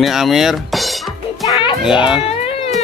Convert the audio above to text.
Ini Amir. Ya.